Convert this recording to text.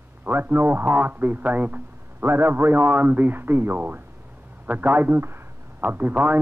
Let no heart be faint. Let every arm be steeled. The guidance of divine